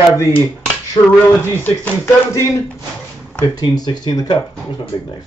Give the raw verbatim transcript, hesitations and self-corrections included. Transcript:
Have the Trilogy sixteen seventeen, fifteen sixteen the cup. Where's my big knife?